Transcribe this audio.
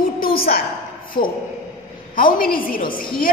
2 twos are 4. How many zeros? Here?